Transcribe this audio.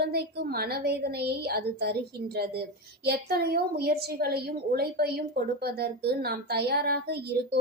குழந்தைக்கு மனவேதனையை அது தருகின்றது. எத்தனையோ முயற்சிகளையும் உழைப்பையும் கொடுப்பதற்கு நாம் தயாராக இருக்கும்.